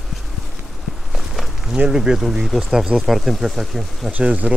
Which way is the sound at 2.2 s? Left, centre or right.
Centre.